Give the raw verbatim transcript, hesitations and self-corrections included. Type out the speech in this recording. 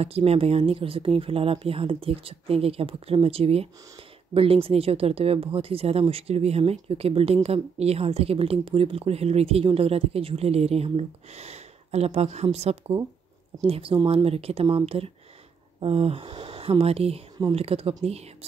बाकी मैं बयान नहीं कर सकूँगी। फ़िलहाल आप ये हालत देख सकते हैं कि क्या भगदड़ मची हुई है। बिल्डिंग से नीचे उतरते हुए बहुत ही ज़्यादा मुश्किल हुई हमें, क्योंकि बिल्डिंग का ये हाल था कि बिल्डिंग पूरी बिल्कुल हिल रही थी, यूँ लग रहा था कि झूले ले रहे हैं हम लोग। अल्लाह पाक हम सब को अपने हिफ्ज़ व अमान में रखे, तमाम तर हमारी ममलिकत को अपनी।